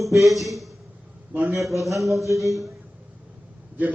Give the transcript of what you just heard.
পেয়েছি মাননীয় প্রধানমন্ত্রীজি যে।